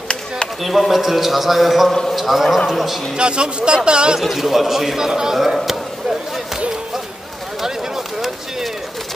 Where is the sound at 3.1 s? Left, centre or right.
Right.